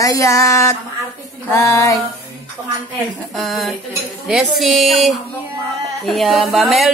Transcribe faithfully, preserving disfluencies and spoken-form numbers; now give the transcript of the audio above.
Ayat. Hai. Uh, Desi. Iya, Mbak Mel.